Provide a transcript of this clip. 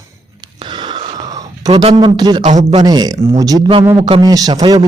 প্রধানমন্ত্রীর আহ্বানে মুজিদ মামা মোকামে সাফাই।